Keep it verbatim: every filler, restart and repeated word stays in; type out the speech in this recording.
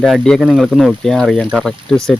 അടിയൊക്കെ നിങ്ങൾക്ക് നോക്കിയാൽ അറിയാം, കറക്റ്റ്.